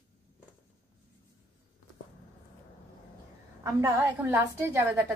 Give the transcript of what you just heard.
আমরা এখন লাস্টের জাবেদাটা।